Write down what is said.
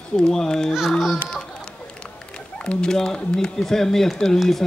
Tvåa är väl 195 meter ungefär.